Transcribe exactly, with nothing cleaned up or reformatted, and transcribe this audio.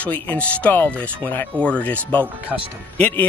Actually install this when I ordered this boat custom. It